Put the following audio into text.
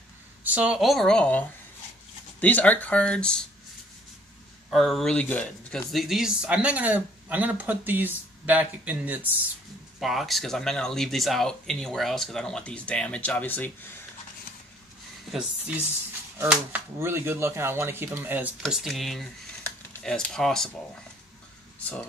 So overall, these art cards are really good because these, I'm gonna put these back in its box because I'm not gonna leave these out anywhere else because I don't want these damaged, obviously, because these are really good looking. I want to keep them as pristine as possible. So.